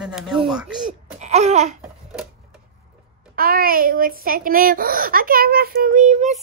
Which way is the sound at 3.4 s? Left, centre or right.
Right.